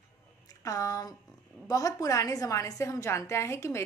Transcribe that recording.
बहुत पुराने ज़माने से हम जानते आए हैं कि।